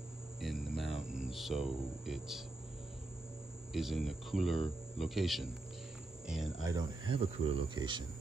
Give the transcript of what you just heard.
in the mountains, so it is in a cooler location. And I don't have a cooler location.